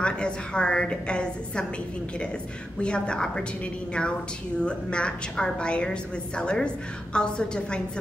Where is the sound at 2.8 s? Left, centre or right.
Centre.